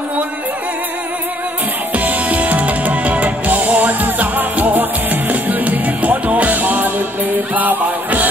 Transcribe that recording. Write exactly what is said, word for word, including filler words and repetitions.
มุน นอนจ้าพอคืนนี้ขอนอนมาในเปลผ้าใบ